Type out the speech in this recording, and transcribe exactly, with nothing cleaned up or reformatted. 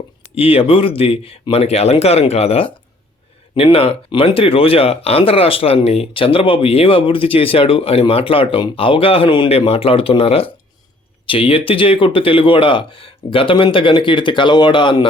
ఈ అభివృద్ధి మనకి అలంకారం కాదా? నిన్న మంత్రి రోజా ఆంధ్ర రాష్ట్రాన్ని చంద్రబాబు ఏం అభివృద్ధి చేశాడు అని మాట్లాడటం అవగాహన ఉండే మాట్లాడుతున్నారా? చెయ్యెత్తి జయకొట్టు తెలుగోడా, గతమెంత ఘనకీర్తి కలవోడా అన్న.